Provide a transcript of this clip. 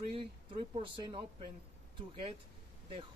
3% open to get the